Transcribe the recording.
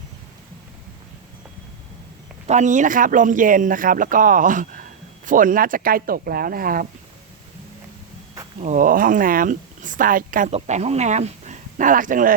ตอนนี้นะครับลมเย็นนะครับ แล้วก็ ฝนน่าจะใกล้ตกแล้วนะครับ โอ้ห้องน้ำสไตล์การตกแต่งห้องน้ำ น่ารักจังเลย